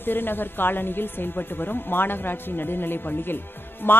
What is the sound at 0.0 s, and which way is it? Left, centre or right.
Speech, left.